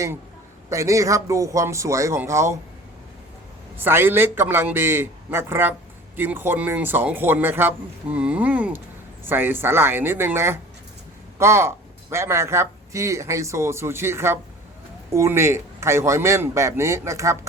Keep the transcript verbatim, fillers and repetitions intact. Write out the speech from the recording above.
ง แต่นี่ครับดูความสวยของเขา ไซส์เล็กกำลังดีนะครับ กินคนหนึ่งสองคนนะครับอืมใส่สาหร่ายนิดนึงนะ ก็แวะมาครับที่ไฮโซซูชิครับ อูนิไข่หอยเม่นแบบนี้นะครับ